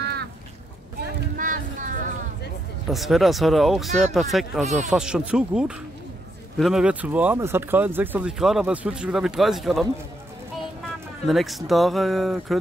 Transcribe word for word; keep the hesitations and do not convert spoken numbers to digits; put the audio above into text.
Das Wetter ist heute auch sehr perfekt, also fast schon zu gut. Wieder mal wird zu warm, es hat keine sechsundzwanzig Grad, aber es fühlt sich wieder mit dreißig Grad an. In den nächsten Tagen könnte